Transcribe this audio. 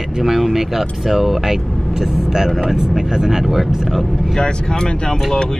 Do my own makeup, so I don't know, and my cousin had to work, so. Guys, comment down below who